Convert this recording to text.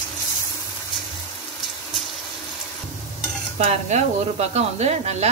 பாருங்க, ஒரு பக்கம் வந்து நல்லா